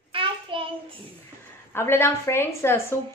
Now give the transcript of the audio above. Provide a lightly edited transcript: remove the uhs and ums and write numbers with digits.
Hi friends. அவ்வளோதான் friends.